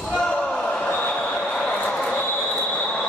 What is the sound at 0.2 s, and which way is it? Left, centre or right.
Basketball bounce, centre.